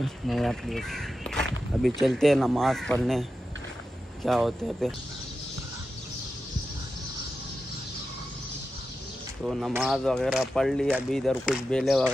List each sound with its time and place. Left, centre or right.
0.0 s speech: centre
9.5 s speech: centre